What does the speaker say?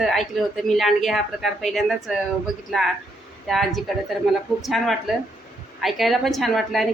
ऐकलं होतं. मी लांडगे हा प्रकार पहिल्यांदाच बघितला त्या आजीकडे, तर मला खूप छान वाटलं, ऐकायला पण छान वाटलं आणि.